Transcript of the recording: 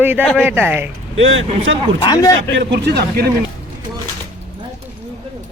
इधर बैठा है. ए, चल, खुर्ची साफ केली, खुर्ची साफ केली मी.